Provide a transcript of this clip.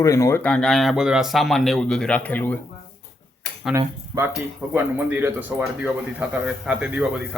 હોય, કારણ કે અહીંયા બધું આ સામાન ને એવું બધું રાખેલું હોય. અને બાકી ભગવાનનું મંદિર હોય તો સવારે દીવાબત્તી થતા હોય, રાતે દીવાબત્તી.